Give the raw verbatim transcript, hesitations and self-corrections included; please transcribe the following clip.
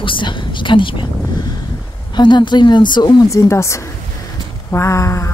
Puste, ich kann nicht mehr. Und dann drehen wir uns so um und sehen das. Wow.